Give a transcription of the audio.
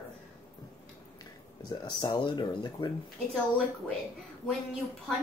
Is it a solid or a liquid? It's a liquid. When you punch